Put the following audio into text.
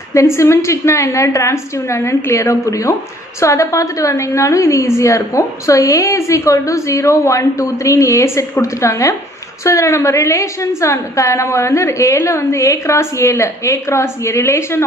தென் சிமெண்ட்ரிக்னா என்ன, டிரான்சிட்டிவ்னா என்னன்னு கிளியராக புரியும். ஸோ அதை பார்த்துட்டு வந்தீங்கனாலும் இது ஈஸியாக இருக்கும். So A is equal to 0 1 2 3ன்னு A set கொடுத்துட்டாங்க. ஸோ இதில் நம்ம ரிலேஷன்ஸ் நம்ம வந்து ஏல வந்து ஏ கிராஸ் ஏல A cross A relation.